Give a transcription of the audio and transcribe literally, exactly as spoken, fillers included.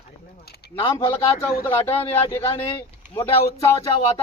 नामफलकाचं उद्घाटन या ठिकाणी मोठ्या उत्साहाच्या वातावरणात.